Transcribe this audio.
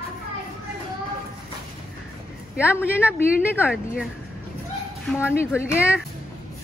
यार मुझे ना भीड़ ने कर दी है, मान भी खुल गए हैं।